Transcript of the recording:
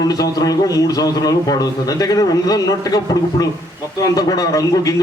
2 సంవత్సరాలకు 3 సంవత్సరాలకు పాడవుతుంది. అంతేకాని ఉన్నట్టుగా ఇప్పుడు మొత్తం అంతా కూడా రంగు గింగు.